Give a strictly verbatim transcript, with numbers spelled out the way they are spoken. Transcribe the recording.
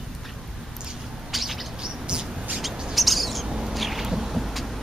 (no speech)